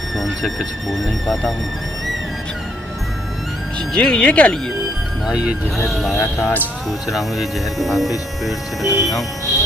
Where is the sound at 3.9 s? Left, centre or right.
Centre.